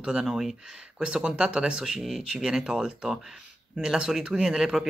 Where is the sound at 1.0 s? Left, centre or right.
Right.